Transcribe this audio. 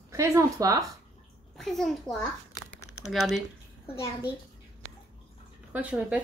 Présentoir. Présentoir. Regardez. Regardez. Pourquoi tu répètes?